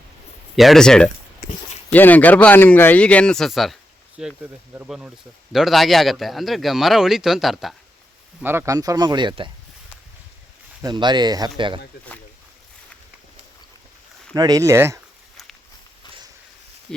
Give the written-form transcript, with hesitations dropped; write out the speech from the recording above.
ಎರಡು ಸೈಡ್. ಏನು ಗರ್ಭ ನಿಮ್ಗೆ ಈಗ ಏನು ಅನ್ಸುತ್ತೆ ಸರ್? ಖುಷಿ ಆಗ್ತದೆ ಗರ್ಭ ನೋಡಿ ಸರ್. ದೊಡ್ಡದಾಗೇ ಆಗುತ್ತೆ. ಅಂದರೆ ಮರ ಉಳೀತು ಅಂತ ಅರ್ಥ. ಮರ ಕನ್ಫರ್ಮಾಗಿ ಉಳಿಯುತ್ತೆ. ಭಾರಿ ಹ್ಯಾಪಿ ಆಗುತ್ತೆ ನೋಡಿ ಇಲ್ಲಿ.